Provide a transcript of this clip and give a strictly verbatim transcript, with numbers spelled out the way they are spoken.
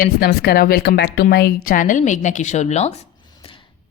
Friends, ನಮಸ್ಕಾರ. Welcome back to my channel, Meghna Kishore Vlogs.